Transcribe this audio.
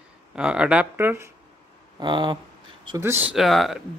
adapter. So this